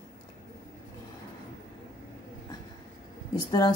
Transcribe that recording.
इस तरह।